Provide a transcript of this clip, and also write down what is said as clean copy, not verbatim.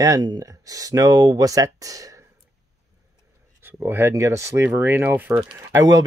N. Snow Waset. So go ahead and get a sleeverino for... I will